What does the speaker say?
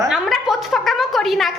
আমরা পোত ফাঁকামো করি না।